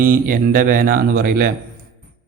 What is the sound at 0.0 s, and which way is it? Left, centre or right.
Speech, right.